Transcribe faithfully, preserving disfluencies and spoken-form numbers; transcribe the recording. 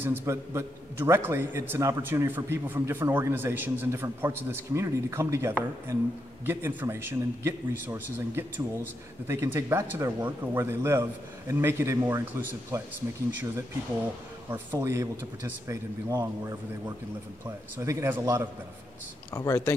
But, but directly, it's an opportunity for people from different organizations and different parts of this community to come together and get information and get resources and get tools that they can take back to their work or where they live and make it a more inclusive place, making sure that people are fully able to participate and belong wherever they work and live and play. So I think it has a lot of benefits. All right, thank